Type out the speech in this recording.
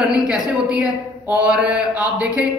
Running कैसे होती है और आप देखें।